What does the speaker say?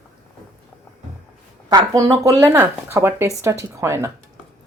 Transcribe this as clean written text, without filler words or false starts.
কার্পণ্য করলে না খাবার টেস্টটা ঠিক হয় না।